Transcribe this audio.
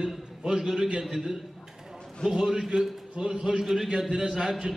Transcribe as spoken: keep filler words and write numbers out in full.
Hoşgörü kentidir. Bu hoşgörü, hoşgörü kentine sahip çıkın.